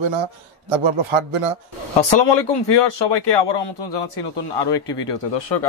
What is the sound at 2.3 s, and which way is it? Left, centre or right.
A man's voice, left.